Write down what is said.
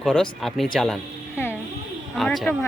খরচ আপনি চালান? হ্যাঁ, আমার একটা।